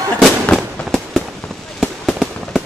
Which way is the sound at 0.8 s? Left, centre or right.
Centre.